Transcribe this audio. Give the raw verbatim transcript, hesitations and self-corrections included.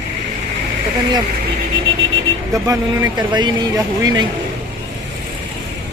पता नहीं अब गब्बन उन्होंने करवाई नहीं या हुई नहीं।